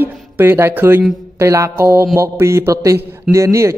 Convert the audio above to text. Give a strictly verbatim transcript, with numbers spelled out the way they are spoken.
ពេលដែលឃើញកីឡាករមកពីប្រទេសនានា។